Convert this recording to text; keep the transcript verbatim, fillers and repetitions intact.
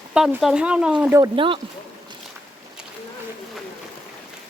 ตอนตอนเฮาเนาะโดดเนาะ.